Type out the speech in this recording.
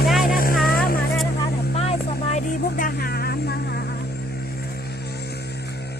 ได้นะคะมาได้นะคะแต่ป้ายสบายดีมุกดาหารนะคะ